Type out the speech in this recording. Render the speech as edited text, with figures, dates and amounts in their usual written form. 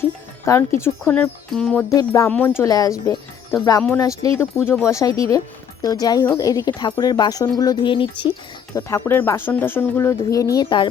কারণ কিছুক্ষণের মধ্যে ব্রাহ্মণ চলে আসবে, তো ব্রাহ্মণ আসলেই তো পুজো বসাই দিবে। তো যাই হোক, এদিকে ঠাকুরের বাসনগুলো ধুয়ে নিচ্ছি। তো ঠাকুরের বাসন টাসনগুলো ধুয়ে নিয়ে।